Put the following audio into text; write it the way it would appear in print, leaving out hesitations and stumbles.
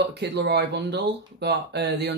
Got Kid Laroi bundle, got the